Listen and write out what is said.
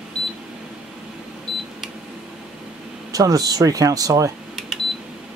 203 count, sorry.